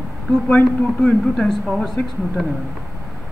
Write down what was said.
2.22 into 10⁶ Newton mm।